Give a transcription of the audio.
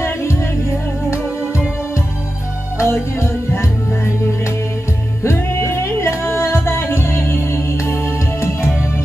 어두운 밤하늘에 흘러가리.